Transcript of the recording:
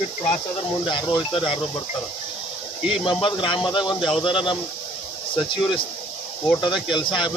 Cross ಆದ್ರೆ ಮುಂದೆ ಯಾರೋ ಹೋಗ್ತಾರೆ, ಯಾರೋ ಬರ್ತಾರೆ. ಈ ಇಮಾಮಾಬಾದ್ ಗ್ರಾಮದಾಗ ಒಂದು ಯಾವ್ದಾರ ನಮ್ಮ ಸಚಿವರು ಕೋಟದ ಕೆಲಸ.